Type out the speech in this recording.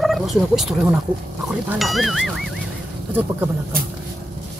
Kawasun aku, istoryahun aku. Aku rin bahala, relax na. Ito pagkabalaka.